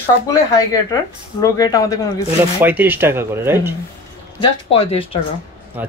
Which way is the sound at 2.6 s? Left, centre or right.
Centre.